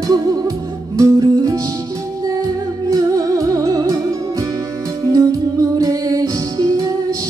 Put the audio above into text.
물으신다면 눈물의 씨앗이.